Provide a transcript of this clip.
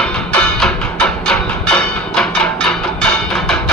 (no speech)